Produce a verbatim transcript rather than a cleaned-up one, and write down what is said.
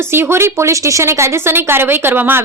Shihori police સ્ટેશને કાયદેસરની કાર્યવાહી કરવામાં આવી.